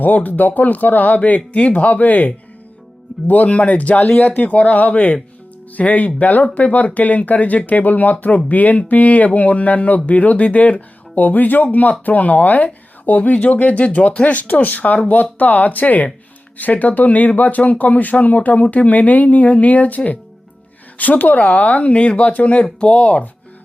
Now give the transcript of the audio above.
Vote দখল করা হবে, কিভাবে মানে জালিয়াতি করা হবে, সেই ব্যালট পেপার কেলেঙ্কারি যে কেবলমাত্র বিএনপি এবং অন্যান্য বিরোধীদের অভিযোগ মাত্র নয়, অভিযোগে যে যথেষ্ট সারবত্তা আছে সেটা তো নির্বাচন কমিশন মোটামুটি মেনেই নিয়েছে। সুতরাং নির্বাচনের পর